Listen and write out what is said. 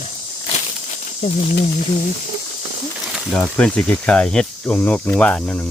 ยังหนุ่มๆอยู่ ดอกเพิ่นสิคล้ายๆเฮ็ดองค์นกเมื่อวานเนาะน้อง